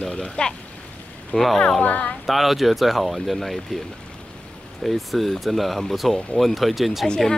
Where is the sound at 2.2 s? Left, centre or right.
Centre.